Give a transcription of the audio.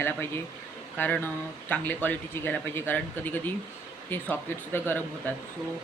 घ्यायला पाहिजे, कारण चांगले क्वालिटीचे घ्यायला पाहिजे, कारण कधी कधी ते सॉकेटसुद्धा गरम होतात. सो.